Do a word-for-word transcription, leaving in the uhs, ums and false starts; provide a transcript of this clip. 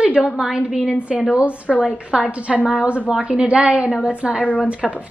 I don't mind being in sandals for like five to ten miles of walking a day. I know that's not everyone's cup of